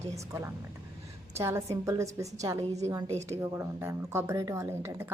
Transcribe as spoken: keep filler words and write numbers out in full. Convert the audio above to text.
చేసుకోవాలన్నమాట. చాలా simple recipes, చాలా ఈజీగా టేస్టీగా కూడా ఉంటాయి అన్నమాట. కొబ్బరి వేయడం వల్ల ఏంటంటే.